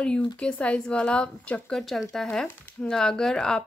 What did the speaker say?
UK size वाला चक्कर चलता है। अगर आप।